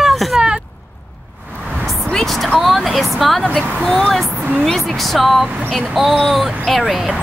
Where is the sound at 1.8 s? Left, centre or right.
Centre.